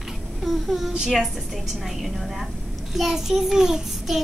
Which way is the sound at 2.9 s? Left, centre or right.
Centre.